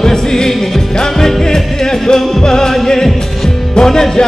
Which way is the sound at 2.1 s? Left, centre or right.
Left.